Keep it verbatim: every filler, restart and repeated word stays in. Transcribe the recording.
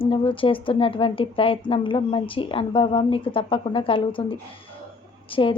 నువ్వు చేస్తున్నటువంటి ప్రయత్నంలో మంచి అనుభవం నీకు తప్పకుండా కలుగుతుంది. చేదు.